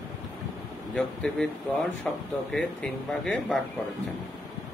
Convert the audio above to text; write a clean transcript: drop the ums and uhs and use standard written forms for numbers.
যুক্তিবিদগণ শব্দকে তিন ভাগে ভাগ করেছেন।